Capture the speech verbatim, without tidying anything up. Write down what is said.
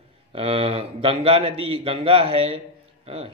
गंगा नदी गंगा है।